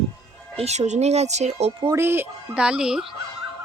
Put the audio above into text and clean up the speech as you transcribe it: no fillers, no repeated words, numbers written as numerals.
এই সজনে গাছের ওপরে ডালে।